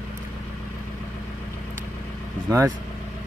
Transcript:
It's nice.